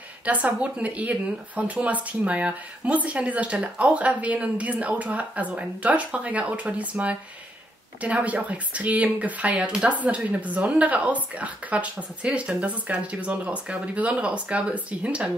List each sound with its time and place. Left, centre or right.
0.2 s speech: right